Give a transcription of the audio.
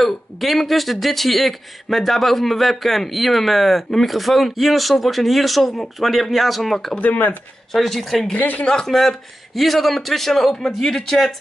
Gaming dus, dit zie ik met daarboven mijn webcam, hier met mijn microfoon, hier een softbox en hier een softbox, maar die heb ik niet aanstaan omdat ik op dit moment, zoals je ziet, geen greenscreen achter me heb. Hier staat dan mijn Twitch channel open met hier de chat.